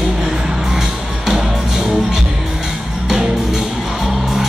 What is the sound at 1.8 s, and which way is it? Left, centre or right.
Music, centre.